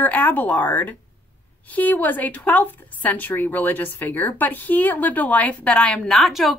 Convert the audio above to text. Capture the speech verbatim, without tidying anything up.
Abelard, he was a twelfth century religious figure, but he lived a life that I am not joking.